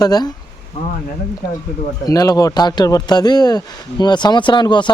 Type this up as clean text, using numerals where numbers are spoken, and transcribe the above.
నెలకు ట్రాక్టర్ పడుతుంది. నెలకు ట్రాక్టర్ పడుతుంది. సంవత్సరానికి ఒకసారి.